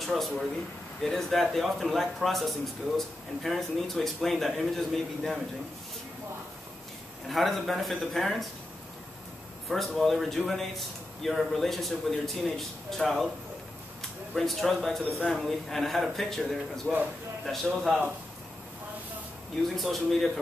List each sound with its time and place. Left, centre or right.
0.0 s a man's voice: centre
7.2 s a man's voice: centre
9.7 s a man's voice: centre
14.3 s a man's voice: centre
17.8 s a man's voice: centre
19.8 s a man's voice: centre